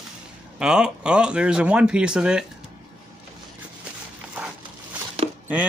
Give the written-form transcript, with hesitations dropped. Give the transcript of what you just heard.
Oh, there's a one piece of it.